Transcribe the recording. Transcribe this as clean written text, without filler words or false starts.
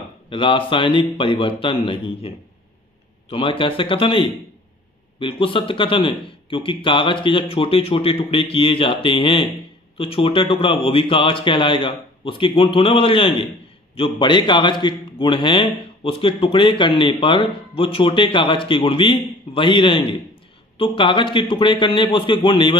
रासायनिक परिवर्तन नहीं है। तो हमारा कैसे कथन है? बिल्कुल सत्य कथन है, क्योंकि कागज के जब छोटे छोटे टुकड़े किए जाते हैं तो छोटा टुकड़ा वो भी कागज कहलाएगा, उसके गुण थोड़ा बदल जाएंगे। जो बड़े कागज के गुण हैं उसके टुकड़े करने पर वो छोटे कागज के गुण भी वही रहेंगे। तो कागज के टुकड़े करने पर उसके गुण नहीं।